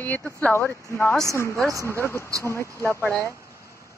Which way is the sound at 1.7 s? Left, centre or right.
Right.